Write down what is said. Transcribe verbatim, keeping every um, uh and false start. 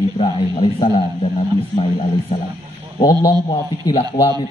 Ibrahim alaihissalam dan Nabi Ismail alaihissalam. Wallahu muwaffiq ila aqwamit.